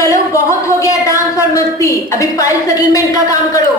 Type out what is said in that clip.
चलो बहुत हो गया डांस और मस्ती, अभी फाइल सेटलमेंट का काम करो।